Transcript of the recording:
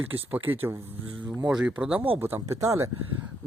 Кількість пакетів може і продамо, бо там питали.